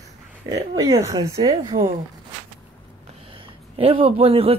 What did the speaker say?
איפה יחס? איפה? איפה פה אני רוצה?